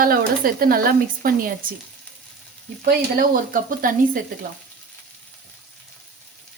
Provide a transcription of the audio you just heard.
மசாலாவோட சேர்த்து நல்லா மிக்ஸ் பண்ணியாச்சு. இப்போ இதில் ஒரு கப்பு தண்ணி சேர்த்துக்கலாம்.